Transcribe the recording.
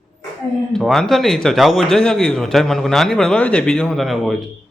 તો વાંધો નહીં, તો જવું હોય જઈ શકી, જઈ મને નાની પણ વળી જાય, બીજું હું તને હોય.